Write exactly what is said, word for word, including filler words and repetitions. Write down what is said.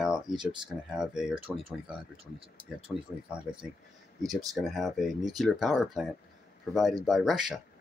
Egypt's gonna have a, or twenty twenty-five or twenty, yeah, twenty twenty-five, I think, Egypt's gonna have a nuclear power plant provided by Russia.